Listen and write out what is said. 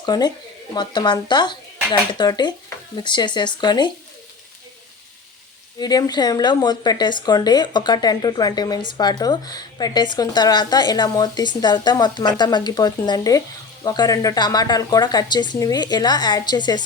మొత్తం అంతా గంటతోటి మిక్స్ చేసేసుకొని మీడియం ఫ్లేమ్లో మూత పెట్టేసుకోండి. ఒక 10 to 20 minutes పాటు పెట్టేసుకున్న తర్వాత ఇలా మూత తీసిన తర్వాత మొత్తం అంతా మగ్గిపోతుందండి. ఒక 2 టమాటాలు కూడా కట్ చేసినవి ఇలా యాడ్ చేసేసుకో.